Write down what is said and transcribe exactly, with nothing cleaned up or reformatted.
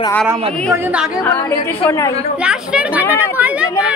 আর আমার আর এই যে সোনাই। লাস্টের কথাটা বলো।